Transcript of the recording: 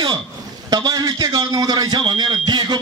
हो, तपाईँहरूले के गर्नु हुँदो रहेछ भनेर दिएको।